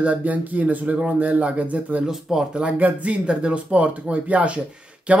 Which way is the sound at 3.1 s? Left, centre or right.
Centre.